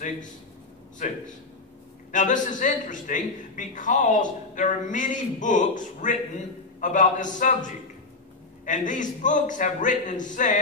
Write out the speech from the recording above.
6, 6. Now this is interesting because there are many books written about this subject. And these books have written and said